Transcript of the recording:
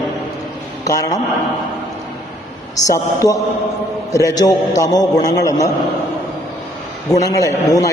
കാരണം സത്വ രജോ തമോ ഗുണങ്ങളെന്ന് ഗുണങ്ങളെ മൂന്നായി.